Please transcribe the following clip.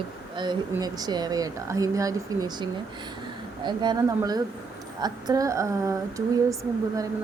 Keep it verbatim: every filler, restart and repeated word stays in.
നിങ്ങൾക്ക് ഷെയർ ചെയ്യാം കേട്ടോ, അതിന്റെ ആ ഒരു ഫിനിഷിങ്. കാരണം നമ്മൾ അത്ര ടു ഇയേഴ്സ് മുമ്പ് എന്ന് പറയുമ്പോൾ.